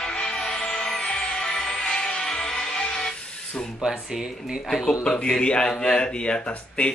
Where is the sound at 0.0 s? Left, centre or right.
Left.